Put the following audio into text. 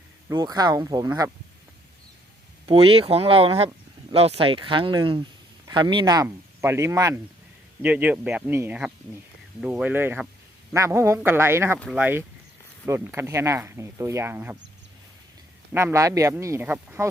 ดูข้าวของผมนะครับ ปุ๋ยของเรานะครับ เราใส่ครั้งหนึ่งถ้ามีน้ำปริมาณ เยอะๆแบบนี้นะครับ นี่ดูไว้เลยนะครับ น้ำของผมก็ไหลนะครับ ไหล หล่นคันแทนานี่ตัวอย่างนะครับ น้ำไหลแบบนี้นะครับเฮา